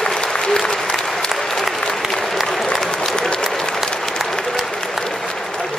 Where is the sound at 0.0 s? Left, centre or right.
Centre.